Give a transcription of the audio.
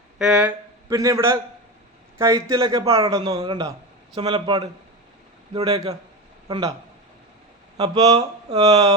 പിന്നെ ഇവിടെ കഴുത്തിലൊക്കെ പാടുണ്ടെന്ന് തോന്നുന്നു, കണ്ടാ ചുമലപ്പാട് ഇതിവിടെയൊക്കെ കണ്ടാ. അപ്പോൾ.